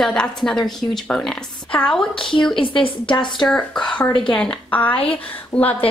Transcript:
So that's another huge bonus. How cute is this duster cardigan? I love this.